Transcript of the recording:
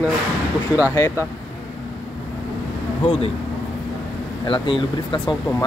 De costura reta Holden. Ela tem lubrificação automática.